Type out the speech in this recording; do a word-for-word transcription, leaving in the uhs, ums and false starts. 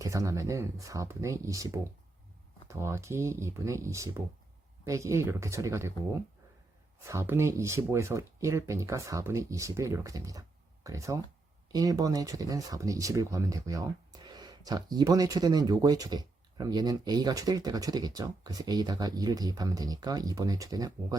계산하면은 사분의 이십오 더하기 이분의 이십오 빼기 일 이렇게 처리가 되고 사분의 이십오에서 일을 빼니까 사분의 이십일 이렇게 됩니다. 그래서 일 번의 최대는 사분의 이십일 구하면 되고요. 자, 이 번의 최대는 요거의 최대. 그럼 얘는 a가 최대일 때가 최대겠죠. 그래서 a에다가 이를 대입하면 되니까 이 번의 최대는 오가.